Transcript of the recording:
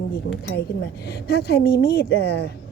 หญิงไทยขึ้นมา ถ้าใครมีมีด